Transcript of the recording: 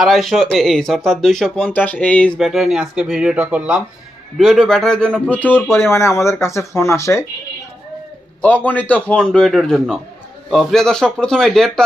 250 AH অর্থাৎ 250 AH battery নিয়ে আজকে ভিডিওটা করলাম। ডুয়েডো ব্যাটারির জন্য প্রচুর পরিমাণে আমাদের কাছে ফোন আসে, অগণিত ফোন ডুয়েডোর জন্য। তো প্রিয় দর্শক, প্রথমে ডেটটা